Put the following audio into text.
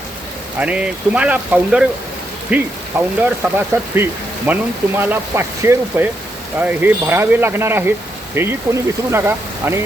आणि तुम्हाला founder fee, founder सभासद फी म्हणून तुम्हाला 500 रुपये हे भरावे लागणार आहेत, हेही कोणी विसरू नका. आणि.